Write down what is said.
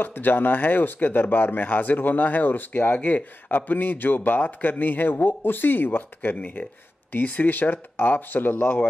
वक्त जाना है, उसके दरबार में हाजिर होना है और उसके आगे अपनी जो बात करनी है वो उसी वक्त करनी है। तीसरी शर्त, आप सल्लल्लाहु।